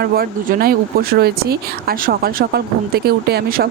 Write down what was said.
বর দুজনাই উপোস রয়েছি। আর সকাল সকাল ঘুম থেকে উঠে আমি সব